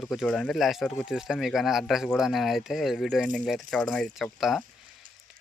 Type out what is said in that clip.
వరకు చూడండి. లాస్ట్ వరకు చూస్తే మీకు అడ్రస్ కూడా నేనైతే వీడియో ఎండింగ్లో అయితే చూడడం అయితే చెప్తా.